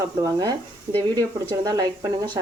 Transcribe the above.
சாப்பிடுவாங்க. இந்த வீடியோ பிடிச்சிருந்தா லைக் பண்ணுங்கள்.